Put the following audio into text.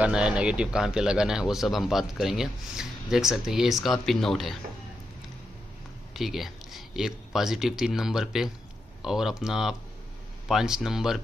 लगाना है, नेगेटिव कहाँ पे लगाना है, वो सब हम बात करेंगे। देख सकते हैं ये इसका पिन आउट है, ठीक है। एक पॉजिटिव 3 नंबर पे और अपना 5 नंबर।